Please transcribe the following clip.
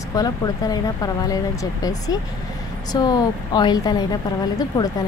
చేసుకోవాలా, పుడతలైనా పర్వాలేదని చెప్పేసి. సో ఆయిల్ తలైనా పర్వాలేదు, పుడతలైనా.